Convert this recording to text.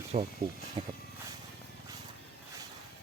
ชอบปลูกนะครับ